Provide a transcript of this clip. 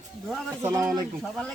আসসালামু আলাইকুম।